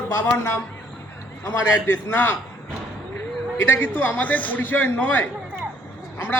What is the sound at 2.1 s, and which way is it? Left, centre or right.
Speech, left.